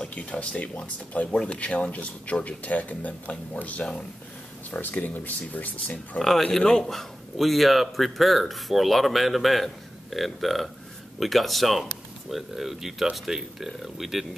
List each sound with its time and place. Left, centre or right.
0.1 s speech: left
1.3 s speech: centre; by 5.9 s left
6.4 s a man's voice: centre